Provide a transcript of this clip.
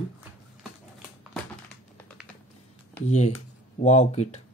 ये वाव किट।